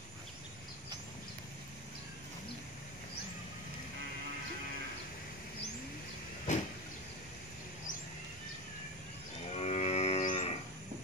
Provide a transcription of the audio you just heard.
(no speech)